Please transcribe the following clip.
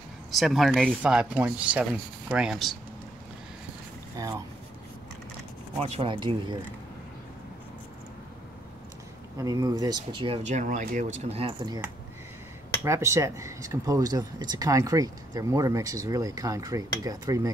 785.7 grams. Now, watch what I do here. Let me move this, but you have a general idea what's going to happen here. Rapishet is composed of, it's a concrete. Their mortar mix is really a concrete. We've got three mixes.